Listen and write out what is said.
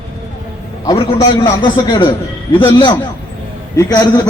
അവർക്കുണ്ടാകുന്ന അന്തസ്സക്കേട്, ഇതെല്ലാം ഇക്കാര്യത്തിൽ.